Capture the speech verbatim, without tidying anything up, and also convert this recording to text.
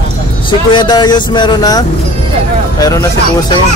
Si Kuya Darius meron na. Meron na si Busing.